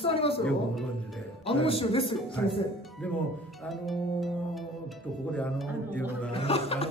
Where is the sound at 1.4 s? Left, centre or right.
Centre.